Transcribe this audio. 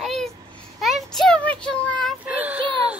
I have too much laughing.